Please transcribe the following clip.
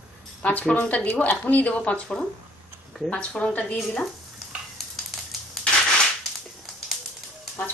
পাঁচ ফোড়নটা দিব, এখনই দেবো পাঁচ ফোড়ন। পাঁচ ফোড়নটা দিয়ে দিলাম। পাঁচ।